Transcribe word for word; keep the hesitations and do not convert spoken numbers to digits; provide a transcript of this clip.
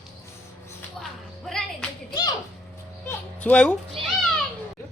ભરાણી જ નથી. શું આવ્યું?